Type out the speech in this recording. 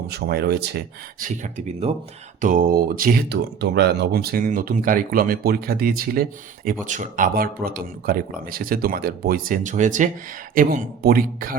সময় রয়েছে শিক্ষার্থীবৃন্দ। তো যেহেতু তোমরা নবম শ্রেণীর নতুন কারিকুলামে পরীক্ষা দিয়েছিলে, এবছর আবার পুরাতন কারিকুলাম এসেছে, তোমাদের বই চেঞ্জ হয়েছে এবং পরীক্ষার।